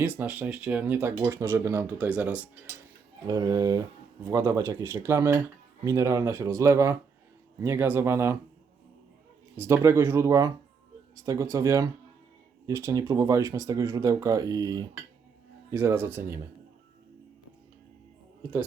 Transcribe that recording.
Na szczęście nie tak głośno, żeby nam tutaj zaraz władować jakieś reklamy. Mineralna się rozlewa, niegazowana. Z dobrego źródła, z tego co wiem. Jeszcze nie próbowaliśmy z tego źródełka i zaraz ocenimy. I to jest.